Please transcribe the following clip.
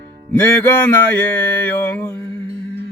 내가 나의 영을.